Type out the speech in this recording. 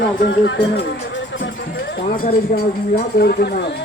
అర్థం చేసుకొని సహకరించాల్సిందిగా కోరుతున్నాం.